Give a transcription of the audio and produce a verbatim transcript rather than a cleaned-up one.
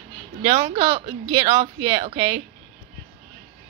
Don't go get off yet, okay?